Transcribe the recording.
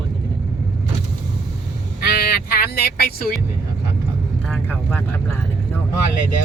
ถามไหนไปสุย นี่ครับทางเขา ทางเข้าบ้านคำลาเลยพี่น้อง ฮอดเลยเด้อ